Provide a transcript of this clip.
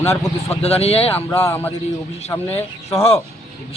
ওনার প্রতি শ্রদ্ধা জানিয়ে আমরা আমাদের এই অফিসের সামনে সহ।